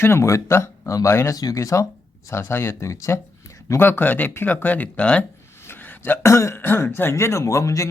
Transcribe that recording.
Q는 뭐였다? 마이너스 6에서 4 사이였다. 그치? 누가 커야 돼? P가 커야 됐다. 자, 자, 이제는 뭐가 문제인